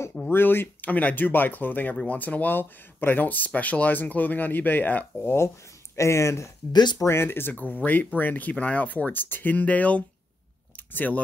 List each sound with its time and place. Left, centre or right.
0.3 s speech: left
5.2 s speech: left
5.9 s speech: left